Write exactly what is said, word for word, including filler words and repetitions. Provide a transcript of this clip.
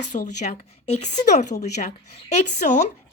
Olacak. Eksi dört olacak. Eksi on.